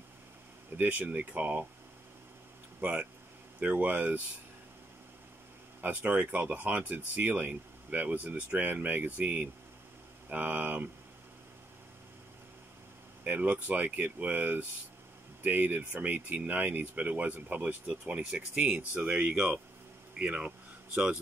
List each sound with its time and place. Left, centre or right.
0.7 s speech: right
2.8 s speech: right
5.8 s speech: right
13.2 s speech: right
18.2 s speech: centre
18.6 s speech: right